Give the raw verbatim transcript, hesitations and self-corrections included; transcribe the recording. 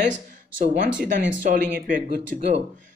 So once you're done installing it, we are good to go.